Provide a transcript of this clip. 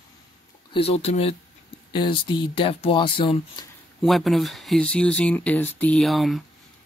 His ultimate is the Death Blossom. Weapon of his using is the